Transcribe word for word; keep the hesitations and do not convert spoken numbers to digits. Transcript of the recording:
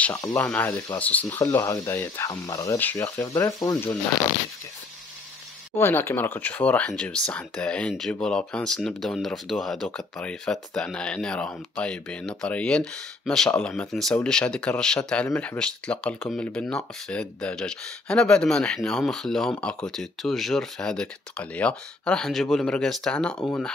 شاء الله مع هذيك la sauce. نخلوه هكذا يتحمر غير شوية خفيف ظريف ونجو نحو كيف كيف. وهنا كما راكم تشوفوا راح نجيب الصحن تاعي، نجيبو la pince، نبداو نرفدو هذوك الطريفات تاعنا، يعني راهم طايبين طريين ما شاء الله. ما تنساوليش هذيك الرشه تاع الملح باش تتلقى لكم البنه في الدجاج. هنا بعد ما نحناهم نخلوهم à côté toujours في هذاك التقليه. راح نجيبو المرقاز تاعنا.